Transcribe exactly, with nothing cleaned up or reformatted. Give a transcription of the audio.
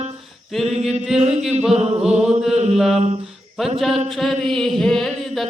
ತಿರುಗಿ ತಿರುಗಿ ಬರುವುದಿಲ್ಲ. ಪಂಚಾಕ್ಷರಿ ಹೇಳಿದ.